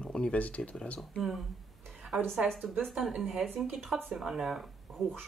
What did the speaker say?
Universität oder so. Aber das heißt, du bist dann in Helsinki trotzdem an der Hochschule.